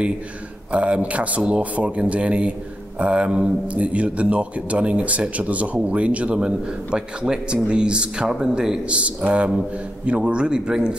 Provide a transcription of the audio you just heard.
Castle Law, Forgandenny, you know, the Knock at Dunning, etc. There's a whole range of them, and by collecting these carbon dates, you know, we're really bringing